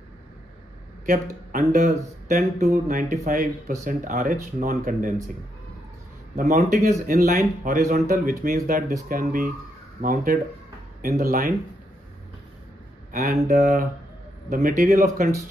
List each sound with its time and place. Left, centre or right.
1.5 s speech: right
6.3 s speech: right
13.2 s speech: right